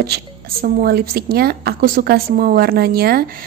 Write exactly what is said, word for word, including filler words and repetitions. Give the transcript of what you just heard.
Semua lipstiknya, aku suka semua warnanya.